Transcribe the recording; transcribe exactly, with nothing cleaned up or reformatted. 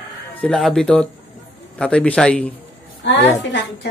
Sila Abitot, Tatay Bisay. Ayan. Ah, sila.